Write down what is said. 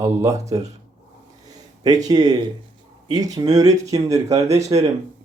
Allah'tır. Peki ilk mürit kimdir kardeşlerim?